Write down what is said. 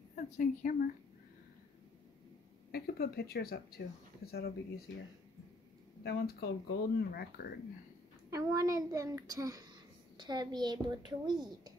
That's in camera. I could put pictures up too, because that'll be easier. That one's called Golden Record. I wanted them to be able to read.